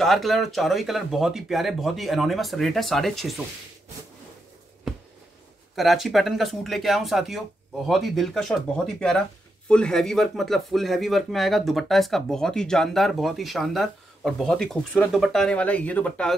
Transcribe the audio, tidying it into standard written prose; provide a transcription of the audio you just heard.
चार कलर और चारों ही कलर बहुत ही प्यारे, बहुत ही एनोनिमस रेट है 650। कराची पैटर्न का सूट लेके आया हूं साथियों, बहुत ही दिलकश और बहुत ही प्यारा, full heavy work, मतलब full heavy work में आएगा। दुपट्टा इसका बहुत ही जानदार, बहुत ही शानदार और बहुत ही खूबसूरत दुपट्टा आने वाला है। ये दुपट्टा।